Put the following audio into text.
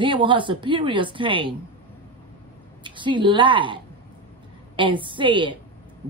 Then when her superiors came, she lied and said